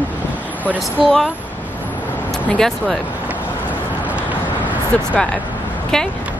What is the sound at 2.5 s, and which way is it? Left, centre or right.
Speech, centre.